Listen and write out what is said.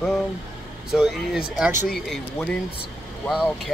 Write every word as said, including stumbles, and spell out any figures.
Boom. So it is actually a wooden wildcat.